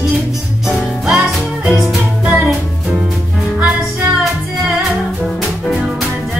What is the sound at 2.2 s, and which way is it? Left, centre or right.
Music, centre.